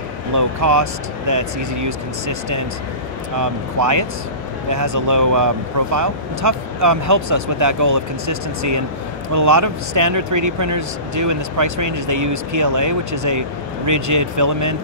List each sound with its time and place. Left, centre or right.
0.4 s speech: right
3.3 s speech: right